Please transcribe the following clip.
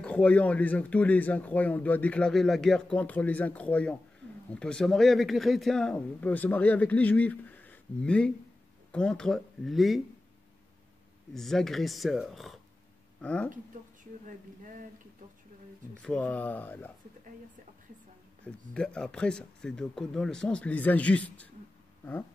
Incroyants, tous les incroyants, on doit déclarer la guerre contre les incroyants. On peut se marier avec les chrétiens, on peut se marier avec les juifs, mais contre les agresseurs. Hein? Qui torture Bilal, qui torture. Voilà. Cette آية, c'est après ça, je pense. Après ça, c'est dans le sens les injustes. Hein?